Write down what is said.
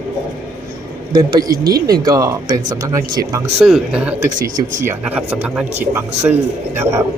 เดินไปอีกนิดนึงก็เป็นสำนักงานเขตบางซื่อนะฮะตึกสีเขียวๆนะครับสำนักงานเขตบางซื่อนะครับ